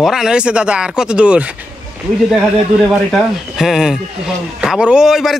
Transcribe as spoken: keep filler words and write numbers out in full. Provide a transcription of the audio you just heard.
হরান হয়েছে দাদা, আর কত দূর? ওই যে দেখা যায় দূরে বাড়িটা। হ্যাঁ হ্যাঁ, আবার ওই বাড়ি।